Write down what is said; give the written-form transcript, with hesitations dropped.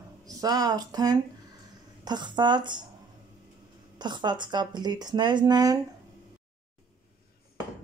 Սա արդեն թխվածքաբլիթներն են։